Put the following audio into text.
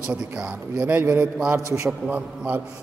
8-án. Ugye 45 március, akkor már